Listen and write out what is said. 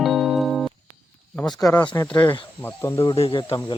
ನಮಸ್ಕಾರ ಸ್ನೇಹಿತರೆ, ಮತ್ತೊಂದು ವಿಡಿಯೋಗೆ ತಮಗೆಲ್ಲ.